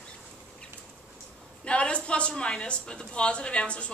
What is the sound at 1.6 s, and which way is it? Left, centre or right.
A woman's voice, centre.